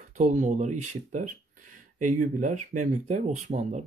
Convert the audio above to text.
Tolunoğulları, İşitler, Eyyubiler, Memlükler, Osmanlılar.